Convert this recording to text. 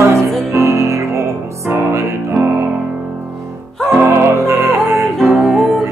Virus sei Dank. Halleluja.